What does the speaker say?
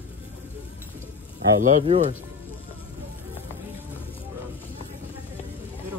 I love yours.